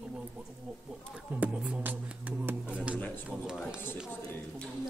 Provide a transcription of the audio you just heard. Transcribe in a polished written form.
And then the next one's like 16.